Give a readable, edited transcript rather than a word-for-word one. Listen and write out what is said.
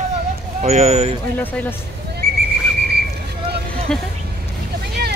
Oye, oye, oye. Oílos, oílos.